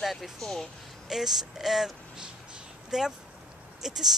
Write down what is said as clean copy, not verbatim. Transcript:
That before is it is.